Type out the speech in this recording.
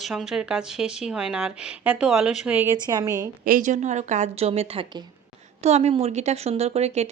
সংসারের কাজ শেষই হয় না। আর এত অলস হয়ে গেছি আমি, এই জন্য আরও কাজ জমে থাকে। তো আমি মুরগিটা সুন্দর করে কেটে।